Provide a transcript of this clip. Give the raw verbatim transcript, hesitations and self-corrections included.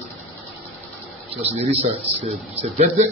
Sorcellerie, ça, c'est bête.